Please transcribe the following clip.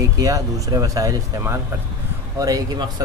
एक या दूसरे वसाइल इस्तेमाल कर और एक ही मकसद।